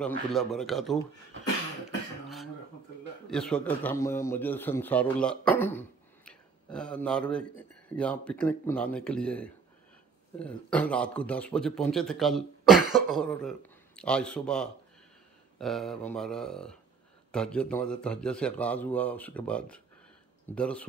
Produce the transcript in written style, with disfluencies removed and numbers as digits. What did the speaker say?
रहमतुल्लाहि वबरकातुहू। इस वक्त हम मजलिस अंसारुल्लाह नार्वे यहाँ पिकनिक मनाने के लिए रात को 10 बजे पहुँचे थे कल, और आज सुबह हमारा तहज्जुद, नमाज़ तहज्जुद से आगाज़ हुआ। उसके बाद दरस।